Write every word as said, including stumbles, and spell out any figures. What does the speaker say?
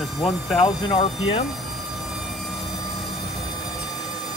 It's one thousand R P M.